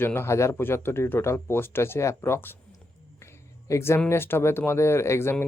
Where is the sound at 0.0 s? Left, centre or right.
Left.